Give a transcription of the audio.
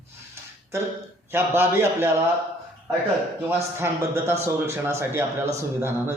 तर ह्या बाबी आपल्याला अटक किंवा स्थानबद्धता संरक्षणासाठी आपल्याला संविधानानं.